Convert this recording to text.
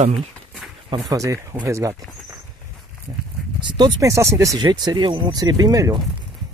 Mim, para fazer o resgate. Se todos pensassem desse jeito, o mundo seria bem melhor.